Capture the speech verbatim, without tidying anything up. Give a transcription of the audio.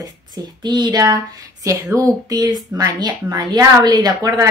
Si estira, si es dúctil, maleable y de acuerdo a la